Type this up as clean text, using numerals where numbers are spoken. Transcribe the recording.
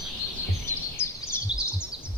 (no speech)